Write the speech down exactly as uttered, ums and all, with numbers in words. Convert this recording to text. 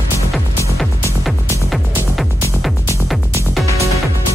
(no speech)